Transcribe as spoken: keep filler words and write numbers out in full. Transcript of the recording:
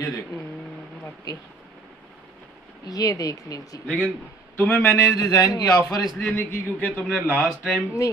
ये देखो। हम्म, वाकई, ये देख लीजिए। लेकिन तुम्हें मैंने इस डिजाइन की ऑफर इसलिए नहीं की क्योंकि तुमने लास्ट टाइम। नहीं।